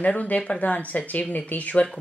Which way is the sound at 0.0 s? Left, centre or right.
Left.